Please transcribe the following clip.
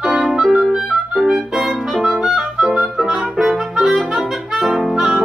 (no speech)